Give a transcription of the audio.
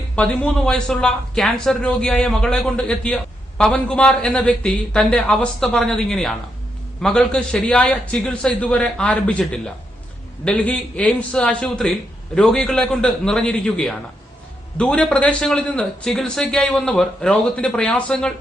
13 വയസ്സുള്ള ക്യാൻസർ രോഗിയായ മകളെ കൊണ്ട് എത്തിയ പവൻകുമാർ എന്ന വ്യക്തി തന്റെ അവസ്ഥ പറഞ്ഞതിങ്ങനെയാണ്. മകൾക്ക് ശരിയായ ചികിത്സ ഇതുവരെ ആരംഭിച്ചിട്ടില്ല. ഡൽഹി എയിംസ് ആശുപത്രിയിൽ രോഗികളെ കൊണ്ട് നിറഞ്ഞിരിക്കുകയാണ്. ദൂരപ്രദേശങ്ങളിൽ നിന്ന് ചികിത്സയ്ക്കായി വന്നവർ രോഗത്തിന്റെ പ്രയാസങ്ങൾ